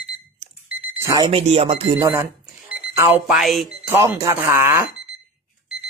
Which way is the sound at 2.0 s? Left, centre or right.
Centre.